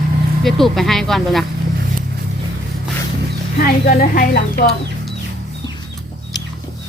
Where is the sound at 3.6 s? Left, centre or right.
Left.